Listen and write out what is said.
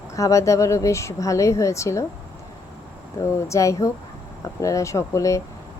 খাবার দাবারও বেশ ভালোই হয়েছিল। তো যাই হোক, আপনারা সকলে।